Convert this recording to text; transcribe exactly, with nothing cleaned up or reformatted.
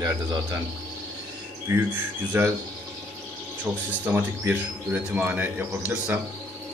İleride zaten büyük, güzel, çok sistematik bir üretimhane yapabilirsem.